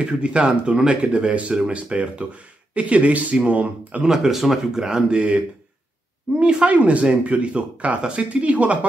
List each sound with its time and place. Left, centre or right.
0.0 s speech: right
4.0 s speech: centre
6.3 s speech: right